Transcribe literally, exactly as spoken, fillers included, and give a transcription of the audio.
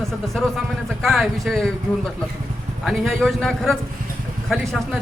नसेल तर सर्वसामान्यांचा काय विषय घेऊन बसला तुम्ही? आणि ह्या योजना खरंच खाली शासनाच्या.